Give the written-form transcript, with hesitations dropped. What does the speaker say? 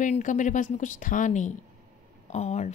का मेरे पास में कुछ था नहीं और।